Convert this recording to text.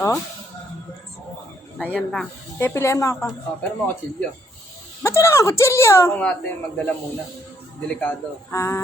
Oh. Ayan lang. Eh, pilihan mo ako. Oh, pero mga kutsilyo. Ba't wala kang kutsilyo? Ako nga ate, magdala muna. Delikado. Ah.